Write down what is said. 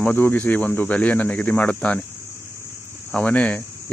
ಸಮದೂಗಿಸಿ ಒಂದು ಬೆಲೆಯನ್ನು ನಿಗದಿ ಮಾಡುತ್ತಾನೆ. ಅವನೇ.